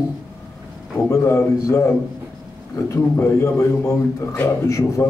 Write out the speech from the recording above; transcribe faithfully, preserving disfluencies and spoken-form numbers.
אומר האריז"ל, כתוב והיה ביום ההוא ייתקע בשופר.